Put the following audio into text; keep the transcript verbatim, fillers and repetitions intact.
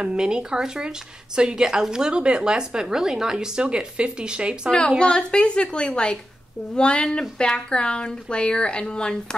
A mini cartridge, so you get a little bit less, but really not. You still get fifty shapes on here. No, well, it's basically like one background layer and one front.